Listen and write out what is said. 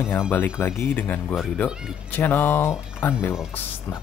Balik lagi dengan gua Rido di channel Unbewox. Nah,